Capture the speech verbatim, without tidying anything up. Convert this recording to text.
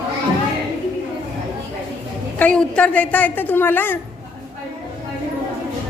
काही उत्तर देता येतं तुम्हाला?